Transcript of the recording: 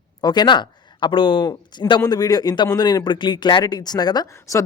ఓకేనా? అప్పుడు ఇంతకుముందు నేను ఇప్పుడు క్లారిటీ ఇచ్చిన కదా. సో.